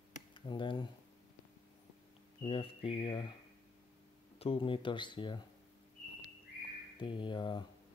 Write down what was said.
And then we have the 2 meters here, the